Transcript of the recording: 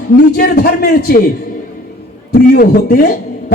নিজের ধর্মের চেয়ে প্রিয় হতে।